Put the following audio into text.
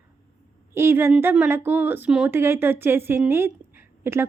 ఇదంతా మనకు స్మూత్గా అయితే వచ్చేసింది. ఇట్లా.